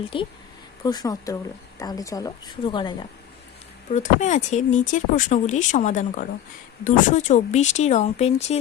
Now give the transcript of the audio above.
প্রশ্ন উত্তরগুলো। তাহলে চলো শুরু করা যাক। প্রথমে আছে নিচের প্রশ্নগুলির সমাধান করো। 224টি রং পেন্সিল।